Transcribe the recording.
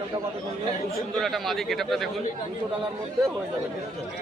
খুব সুন্দর একটা মাদি, গেটআপটা দেখুন। 200 টাকার মধ্যে হয়ে যাবে, ঠিক আছে।